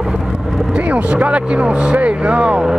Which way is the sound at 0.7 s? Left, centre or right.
Right.